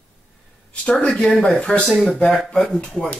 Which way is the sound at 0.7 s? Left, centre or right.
Centre.